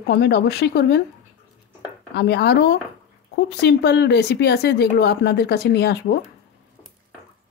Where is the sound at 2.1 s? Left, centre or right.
Left.